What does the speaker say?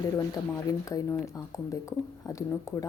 ಇರುವಂಥ ಮಾವಿನಕಾಯಿನೂ ಹಾಕ್ಕೊಬೇಕು, ಅದನ್ನು ಕೂಡ.